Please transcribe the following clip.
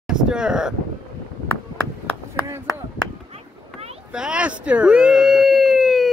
Faster! Put your hands up. Faster! Whee!